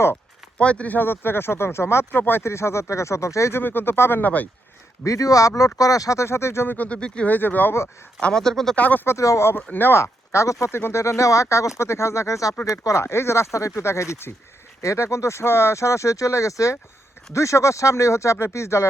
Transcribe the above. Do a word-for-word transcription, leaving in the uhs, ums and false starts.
পঁয়ত্রিশ হাজার টাকা শতাংশ, মাত্র পঁয়ত্রিশ হাজার টাকা শতাংশ। এই জমি কিন্তু পাবেন না ভাই। ভিডিও আপলোড করার সাথে সাথে জমি কিন্তু বিক্রি হয়ে যাবে। আমাদের কিন্তু কাগজপত্র নেওয়া, কাগজপত্র কিন্তু এটা নেওয়া, কাগজপত্র খাজনা খারিজ up to date করা। এই যে রাস্তাটা একটু দেখাই দিচ্ছি, এটা কিন্তু সরাসরি চলে গেছে দুইশো গজ সামনেই হচ্ছে আপনার পিচ ডালের।